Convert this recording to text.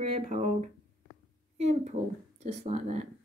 Grab hold and pull, just like that.